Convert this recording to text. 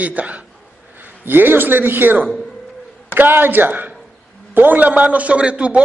Y ellos le dijeron: "Calla, pon la mano sobre tu boca".